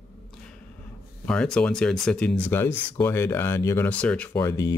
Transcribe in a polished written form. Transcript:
Alright, so once you're in settings, guys, go ahead and you're going to search for the